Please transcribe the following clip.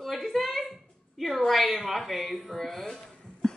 What'd you say? You're right in my face, bruh.